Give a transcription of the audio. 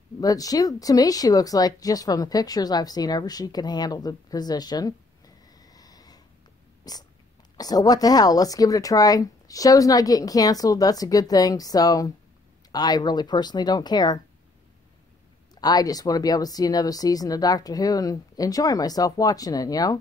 But she, to me, she looks like, just from the pictures I've seen of her, she can handle the position. So what the hell? Let's give it a try. Show's not getting canceled. That's a good thing. So I really personally don't care. I just want to be able to see another season of Doctor Who and enjoy myself watching it, you know?